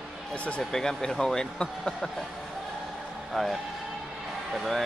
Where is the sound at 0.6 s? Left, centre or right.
Centre.